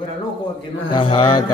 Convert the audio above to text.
Era loco, que no. Ajá.